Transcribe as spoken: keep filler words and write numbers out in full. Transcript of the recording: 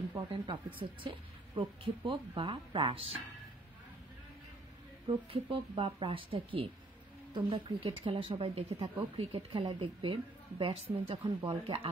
Important topics হচ্ছে প্রক্ষেপক বা প্রাস। প্রক্ষেপক বা প্রাসটা কি? তোমরা ক্রিকেট খেলা সবাই দেখে থাকো। ক্রিকেট খেলায় দেখবে ব্যাটসম্যান যখন বলকে